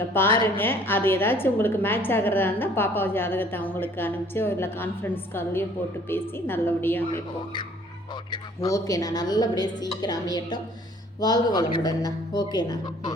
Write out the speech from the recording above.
பாருங்கள், அது ஏதாச்சும் உங்களுக்கு மேட்ச் ஆகிறதா இருந்தால் பாப்பா ஜாதகத்தை அவங்களுக்கு அனுப்பிச்சு இல்லை கான்ஃபரன்ஸ் கால்லையே போட்டு பேசி நல்லபடியாக அமைப்போம். Okay ma'am. ஓகேண்ணா, நல்லபடியாக சீக்கிரம் அமையட்டும். வாழ்க வளமுடன்ண்ணா. ஓகேண்ணா.